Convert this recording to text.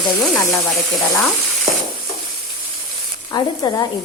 இதையும் நல்லா வதக்கிடலாம். அடுத்ததாக.